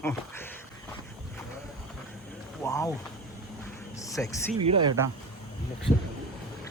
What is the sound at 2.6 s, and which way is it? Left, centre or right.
Speech, centre.